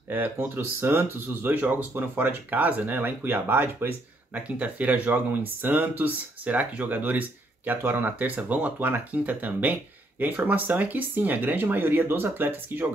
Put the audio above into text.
contra o Santos. Os dois jogos foram fora de casa, né? Lá em Cuiabá, depois na quinta-feira jogam em Santos. Será que jogadores que atuaram na terça vão atuar na quinta também? E a informação é que sim, a grande maioria dos atletas que jogaram